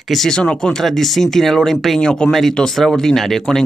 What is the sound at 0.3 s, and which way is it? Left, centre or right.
Speech, centre.